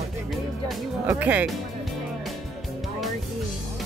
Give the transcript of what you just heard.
Okay.